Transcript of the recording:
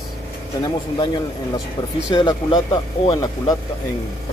Tenemos un daño en la superficie de la culata o en la culata,